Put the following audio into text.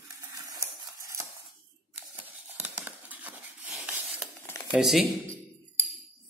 Can you see?